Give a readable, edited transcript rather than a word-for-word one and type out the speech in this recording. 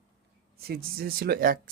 সিজিএসে ছিল 1।